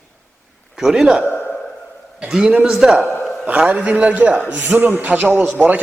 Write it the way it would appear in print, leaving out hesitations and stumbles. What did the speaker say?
Ko'ringlar, dinimizda g'ayridinlarga zulm, tajovuz bor ekan.